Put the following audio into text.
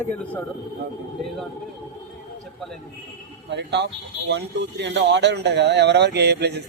గెలుస్తాడు, లేదు అంటే చెప్పలేము. మరి టాప్ 1, 2, 3 అంటే ఆర్డర్ ఉంటుంది కదా, ఎవరెవరికి ఏ ప్లేస్?